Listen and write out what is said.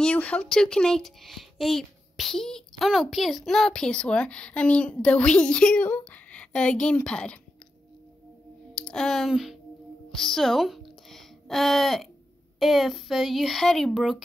You how to connect a P, oh no, PS, not PS4, I mean the Wii U gamepad. If you had a broken